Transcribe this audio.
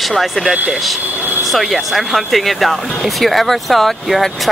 Specialized in that dish. So yes, I'm hunting it down. If you ever thought you had tried